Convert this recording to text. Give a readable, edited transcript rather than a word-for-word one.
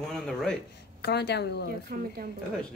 One on the right. Comment down below. Yeah, comment down below. That's actually.